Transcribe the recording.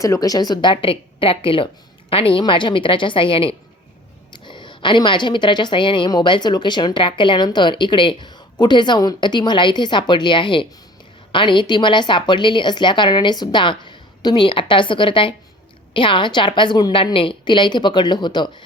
लोकेशनसुद्धा track केलं आणि माझ्या मित्राच्या साह्याने मोबाईलचं लोकेशन ट्रॅक केल्यानंतर इकडे कुठे जाऊन ती मला इथे सापडली आहे. आणि ती मला सापडलेली असल्याकारणाने सुद्धा तुम्ही आत्ता असं करताय. ह्या 4-5 गुंडांनी तिला इथे पकडलं होतं.